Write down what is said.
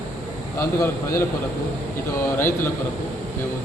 అందుకొరకు ప్రజల కొరకు, ఇటు రైతుల కొరకు మేము.